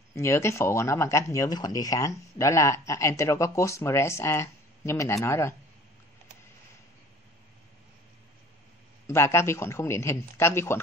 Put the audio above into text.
Nhớ cái phổ của nó bằng cách nhớ vi khuẩn đề kháng, đó là Enterococcus MRSA như mình đã nói rồi. Và các vi khuẩn không điển hình, các vi khuẩn.